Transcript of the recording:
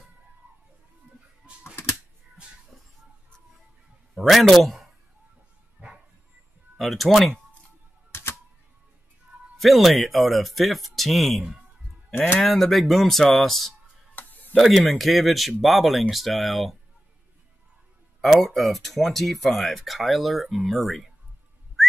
Randall out of 20. Finley out of 15. And the big boom sauce, Dougie Mientkiewicz, bobbling style, out of 25, Kyler Murray.